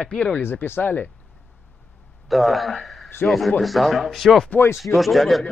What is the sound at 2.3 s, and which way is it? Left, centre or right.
Speech, centre.